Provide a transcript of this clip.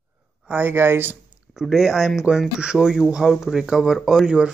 Hi guys, today I am going to show you how to recover all your